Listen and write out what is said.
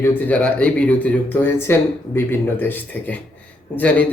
যারা এই ভিডিওতে যুক্ত হয়েছেন বিভিন্ন দেশ থেকে, জানিয়ে।